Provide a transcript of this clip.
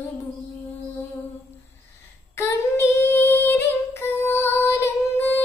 കണ്ണീരിൻ കാലങ്ങൾ.